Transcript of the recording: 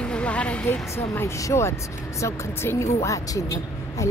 A lot of hits on my shorts, so continue watching them. I